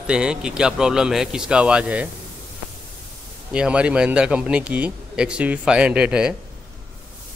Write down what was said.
हैं कि क्या प्रॉब्लम है, किसका आवाज़ है। ये हमारी महिंद्रा कंपनी की XUV 500 है।